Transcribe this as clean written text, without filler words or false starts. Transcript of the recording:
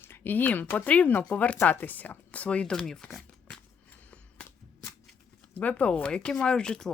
Їм потрібно повертатися в свої домівки. ВПО, які мають житло.